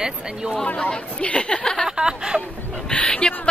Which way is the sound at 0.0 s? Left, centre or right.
Right.